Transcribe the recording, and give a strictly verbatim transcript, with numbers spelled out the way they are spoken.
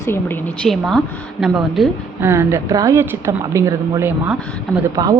செய்ய முடியும். நிச்சயமாக நம்ம வந்து இந்த பிராயச்சித்தம் அப்படிங்கிறது மூலயமா நமது பாவ.